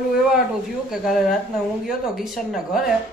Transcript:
એવા હાટું થયું કે કાલે રાતના હું ગયો તો કિશનના ઘરે.